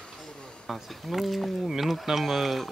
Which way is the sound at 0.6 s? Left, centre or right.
Centre.